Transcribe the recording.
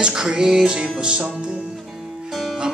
Crazy for something.